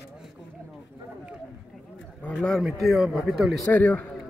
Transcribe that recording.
Va a hablar mi tío Papito Licerio.